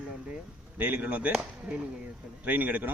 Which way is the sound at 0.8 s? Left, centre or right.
Right.